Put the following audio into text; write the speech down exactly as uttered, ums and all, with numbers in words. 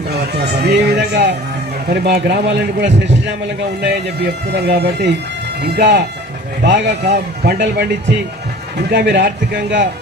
ఈ విధంగా మరి మా గ్రామాలన్నీ కూడా సస్యశ్యామలంగా ఉన్నాయని చెప్పి చెప్తున్నారు. కాబట్టి ఇంకా బాగా కా పంటలు పండించి ఇంకా మీరు ఆర్థికంగా.